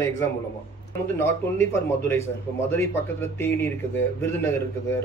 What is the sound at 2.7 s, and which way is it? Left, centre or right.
A man's voice, centre.